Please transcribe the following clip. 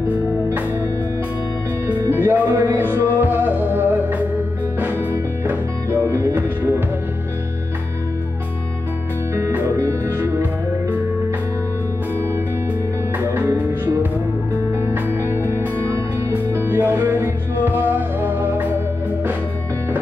要对你说爱，要对你说爱，要对你说爱，要对你说爱，要对你说爱。